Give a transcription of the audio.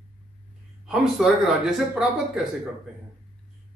हम स्वर्ग राज्य से प्राप्त कैसे करते हैं?